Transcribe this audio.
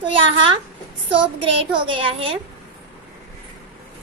तो यहाँ soap great हो गया है।